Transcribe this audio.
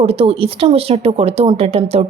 కొడుతూ ఇష్టం వచ్చినట్టు కొడుతూ ఉండటంతో.